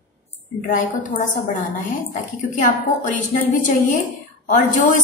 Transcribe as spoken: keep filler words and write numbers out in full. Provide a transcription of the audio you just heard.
Dry को थोड़ा सा बढ़ाना है ताकि, क्योंकि आपको ओरिजिनल भी चाहिए और जो।